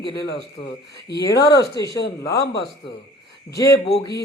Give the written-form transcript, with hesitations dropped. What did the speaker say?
गेलेलं असतं, येणारं स्टेशन लांब असतं. जे बोगी.